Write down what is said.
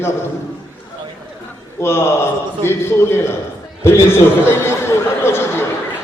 ကဘာတူဟွာလေးစိုးလင်းလား။ သိန်းလေးစိုး။ သိန်းလေးစိုးနောက်တော့ရှိသေးတယ်။